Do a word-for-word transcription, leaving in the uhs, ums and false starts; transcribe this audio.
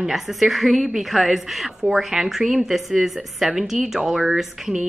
Necessary because for hand cream, this is seventy dollars Canadian.